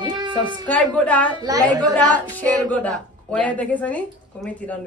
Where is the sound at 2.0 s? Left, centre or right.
Centre.